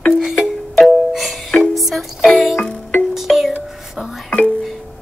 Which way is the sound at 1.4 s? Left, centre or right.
Centre.